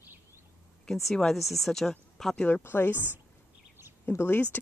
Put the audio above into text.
You can see why this is such a popular place in Belize to